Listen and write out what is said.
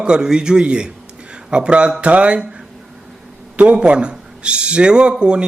કરવી જોઈએ. અપરાધ થાય તો પણ સેવકોની.